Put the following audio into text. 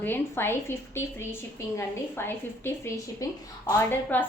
Green, 550 free shipping అండి. 550 free shipping. Order process.